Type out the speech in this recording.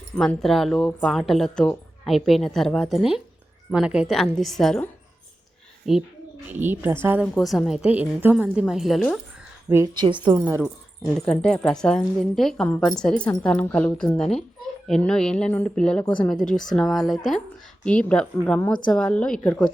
మంత్రాలు పాటలతో అయిపోయిన తర్వాతనే మనకైతే అందిస్తారు. ఈ ఈ ప్రసాదం కోసం అయితే ఎంతోమంది మహిళలు వెయిట్ చేస్తూ ఉన్నారు. ఎందుకంటే ఆ ప్రసాదం తింటే కంపల్సరీ సంతానం కలుగుతుందని ఎన్నో ఏళ్ళ నుండి పిల్లల కోసం ఎదురు చూస్తున్న వాళ్ళైతే ఈ బ్రహ్మోత్సవాల్లో ఇక్కడికి.